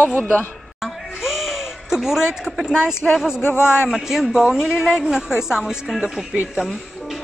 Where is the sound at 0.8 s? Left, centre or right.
Centre.